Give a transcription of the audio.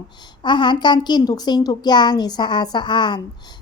อาหารการกินทุกสิ่งทุกอย่างนี่สะอาดสะอ้าน